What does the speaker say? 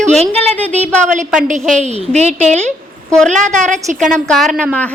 எங்களது தீபாவளி பண்டிகை வீட்டில் பொருளாதார சிக்கனம் காரணமாக.